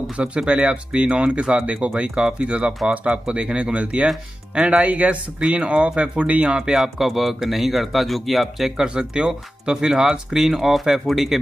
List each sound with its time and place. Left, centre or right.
0.1 s speech: right
6.7 s speech: centre
8.7 s speech: centre